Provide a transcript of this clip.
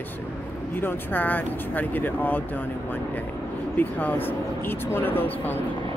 You don't try to get it all done in one day, because each one of those phone calls,